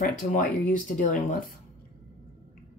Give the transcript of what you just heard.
To what you're used to dealing with.